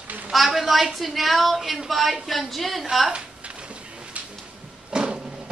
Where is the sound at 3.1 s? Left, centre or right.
Right.